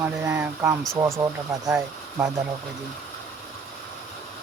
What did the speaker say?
અહીંયા કામ 100% થાય, બાધા રાખવાથી.